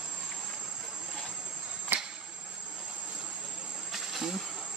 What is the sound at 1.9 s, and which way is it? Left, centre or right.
Cricket, right.